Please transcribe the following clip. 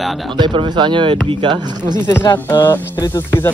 Ráda. Mám tady profesionálního jedlíka. Musí sežrat 4 tucky za